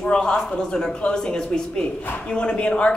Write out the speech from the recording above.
Rural hospitals that are closing as we speak. You want to be an